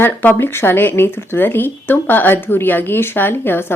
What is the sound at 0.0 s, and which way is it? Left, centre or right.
Speech, left.